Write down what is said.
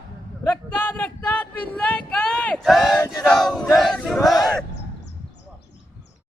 रक्तात रक्तात भिनलंय काय? जय जिजाऊ, जय शिवराय.